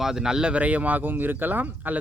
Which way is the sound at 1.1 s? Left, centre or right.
Right.